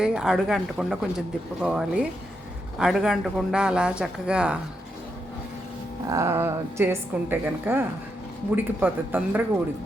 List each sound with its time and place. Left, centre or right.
0.0 s speech: centre
6.1 s a woman's voice: centre